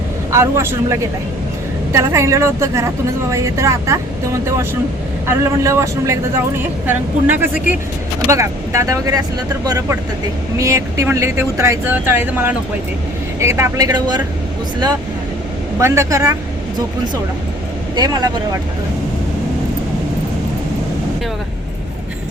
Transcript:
आरू वॉशरूमला गेलाय. त्याला सांगितलेलं होतं घरातूनच बाबा ये, तर आता तो म्हणतो वॉशरूम. आरूला म्हणलं वॉशरूमला एकदा जाऊन ये, कारण पुन्हा कसं की बघा दादा वगैरे असलं तर बरं पडतं ते. मी एकटी म्हणले की ते उतरायचं चढायचं मला नको आहे ते. एकदा आपल्या इकडे वर घुसलं, बंद करा, झोपून सोडा, ते मला बरं वाटतं. हे बघा.